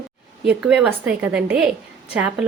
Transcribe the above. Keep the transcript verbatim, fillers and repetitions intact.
ఎక్కువే వస్తాయి కదండి చేపలు.